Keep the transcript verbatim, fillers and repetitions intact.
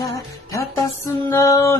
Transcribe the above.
ただ素直。